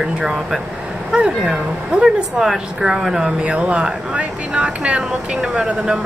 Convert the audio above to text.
Draw, but I don't know. Wilderness Lodge is growing on me a lot. Might be knocking Animal Kingdom out of the number.